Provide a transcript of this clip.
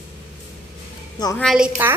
Ngọn 2 ly 8.